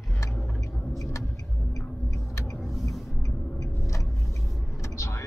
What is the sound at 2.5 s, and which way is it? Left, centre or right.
Vehicle, centre.